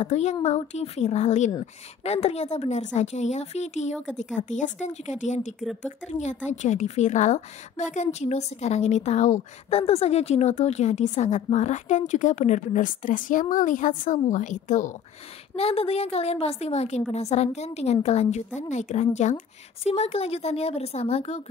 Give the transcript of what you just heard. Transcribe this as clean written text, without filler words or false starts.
Yang mau diviralin. Dan ternyata benar saja ya, video ketika Tias dan juga Dian digerebek ternyata jadi viral. Bahkan Gino sekarang ini tahu. Tentu saja Gino tuh jadi sangat marah dan juga benar-benar stres ya melihat semua itu. Nah, tentunya kalian pasti makin penasaran kan dengan kelanjutan Naik Ranjang. Simak kelanjutannya bersama Gugu.